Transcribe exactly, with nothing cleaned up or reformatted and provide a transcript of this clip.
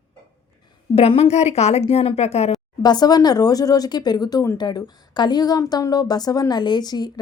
బ్రహ్మంగారి కాలజ్ఞానం ప్రకారం బసవన్న రోజు రోజుకి పెరుగుతూ ఉంటాడు. కలియుగాంతంలో బసవన్న లేచి.